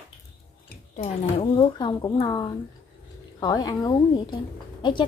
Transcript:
Trời này uống nước không cũng no, khỏi ăn uống gì hết trơn. Ấy chết.